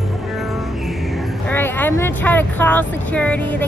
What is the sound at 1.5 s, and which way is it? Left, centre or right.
Speech, centre.